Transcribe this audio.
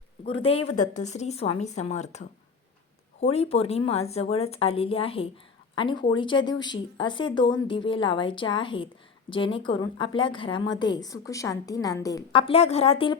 गुरुदेव दत्त, श्री स्वामी समर्थ. होळी पौर्णिमा जवळच आलेली आहे आणि होळीच्या दिवशी असे दोन दिवे लावायचे आहेत, जेणेकरून आपल्या घरामध्ये सुखशांती नांदेल. आपल्या घरातील.